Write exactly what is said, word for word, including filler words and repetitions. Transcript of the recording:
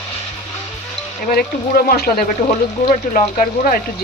এবার একটু গুঁড়ো মশলা দেবো, একটু হলুদ গুঁড়ো, একটু লঙ্কার গুঁড়ো, একটু।